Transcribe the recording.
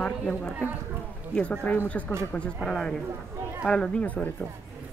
Y a jugar tejo. Y eso ha traído muchas consecuencias para la vereda, para los niños sobre todo.